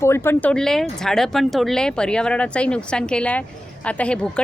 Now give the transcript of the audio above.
Pole पण तोडले, झाडं पण तोडले, पर्यावरणाचंही नुकसान केलं आहे. आता हे भुकट.